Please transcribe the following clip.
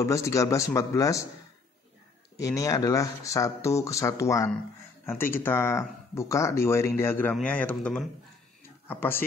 12, 13, 14 ini adalah satu kesatuan. Nanti kita buka di wiring diagramnya ya teman-teman. Apa sih